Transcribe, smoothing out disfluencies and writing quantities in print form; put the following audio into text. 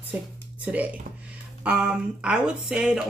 today. I would say the